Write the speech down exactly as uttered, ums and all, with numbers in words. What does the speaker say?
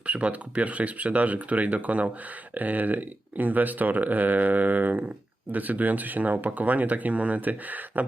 W przypadku pierwszej sprzedaży, której dokonał inwestor decydujący się na opakowanie takiej monety. Na